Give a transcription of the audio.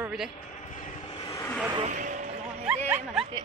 Over there. No, bro.